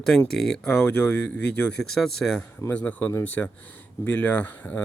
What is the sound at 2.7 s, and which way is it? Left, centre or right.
Speech, left.